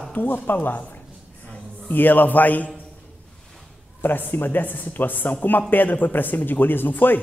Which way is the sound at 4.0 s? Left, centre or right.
Left.